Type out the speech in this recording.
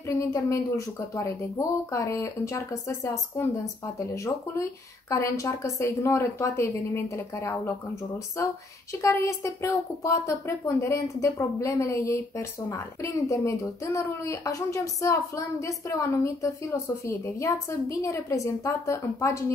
Prin intermediul jucătoarei de Go, care încearcă să se ascundă în spatele jocului, care încearcă să ignore toate evenimentele care au loc în jurul său și care este preocupată preponderent de problemele ei personale. Prin intermediul tânărului ajungem să aflăm despre o anumită filosofie de viață bine reprezentată în pagini.